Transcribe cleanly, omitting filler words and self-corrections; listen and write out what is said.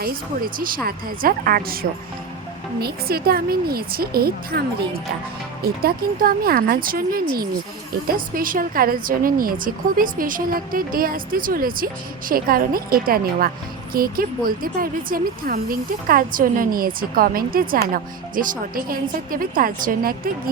Price পড়েছে 7800। Next এটা আমি নিয়েছি এই থামরিংটা। এটা কিন্তু আমি আমার জন্য নিইনি, এটা স্পেশাল কারোর জন্য নিয়েছি। খুবই স্পেশাল একটা ডে আসতে চলেছে, সে কারণে এটা নেওয়া। কে কে বলতে পারবে যে আমি থামরিংটা কার জন্য নিয়েছি, কমেন্টে জানাও। যে সঠিক অ্যান্সার দেবে তার জন্য একটা।